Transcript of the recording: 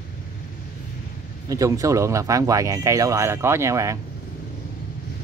Nói chung số lượng là khoảng vài ngàn cây đổ lại là có nha các bạn.